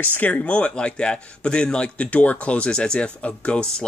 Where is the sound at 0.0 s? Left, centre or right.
Left.